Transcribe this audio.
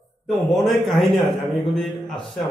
তো অনেক কাহিনী আছে, আমি এগুলি আসছে।